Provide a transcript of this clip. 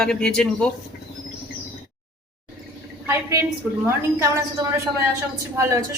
আগে ভেজে নিব। Hi friends, good morning. কেমন আছো তোমরা সবাই? আশা করছি ভালো আছো।